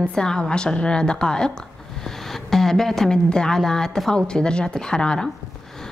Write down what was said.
ساعة و10 دقائق، بيعتمد على التفاوت في درجات الحرارة.